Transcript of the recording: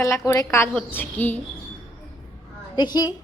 বেলা করে কাজ হচ্ছে কি দেখি।